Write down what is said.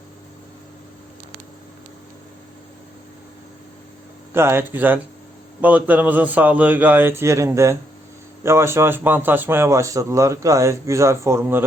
Gayet güzel. Balıklarımızın sağlığı gayet yerinde. Yavaş yavaş bant açmaya başladılar. Gayet güzel formları.